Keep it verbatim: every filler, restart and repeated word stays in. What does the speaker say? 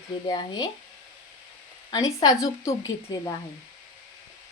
घेतलेले आहे आणि साजूक तूप घेतलेलं आहे.